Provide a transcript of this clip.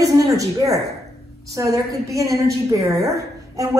Is an energy barrier. So there could be an energy barrier. And